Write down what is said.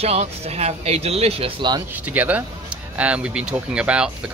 Chance to have a delicious lunch together, and we've been talking about the